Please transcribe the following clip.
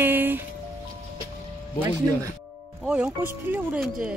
맛있는 거. 연꽃이 피려고 그래 이제.